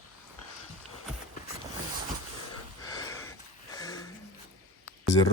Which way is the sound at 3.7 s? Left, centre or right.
Centre.